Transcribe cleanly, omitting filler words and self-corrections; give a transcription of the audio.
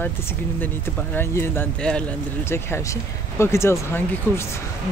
Pazartesi gününden itibaren yeniden değerlendirilecek her şey. Bakacağız hangi kurs,